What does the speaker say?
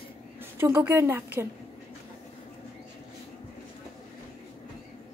Don't go get a napkin.